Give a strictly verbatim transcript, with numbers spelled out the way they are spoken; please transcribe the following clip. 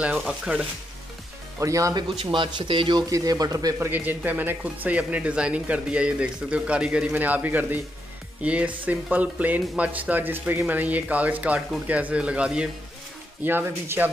अखड़। और यहाँ पे कुछ मच थे जो कि थे बटर पेपर के, जिन पे मैंने खुद से ही अपनी डिज़ाइनिंग कर दिया। ये देख सकते हो कारीगरी मैंने आप ही कर दी। ये सिंपल प्लेन मच था जिस पे कि मैंने ये कागज़ काट कूट के ऐसे लगा दिए। यहाँ पे पीछे आप।